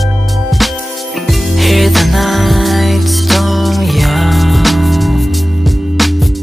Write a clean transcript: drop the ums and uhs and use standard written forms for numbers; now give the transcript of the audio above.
Hear the night storm, yeah.